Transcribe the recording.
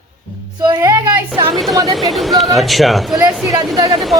So hey guys, আমি তোমাদের পেটু blogger. আচ্ছা। চলে এসেছি রাজুদার কাছে।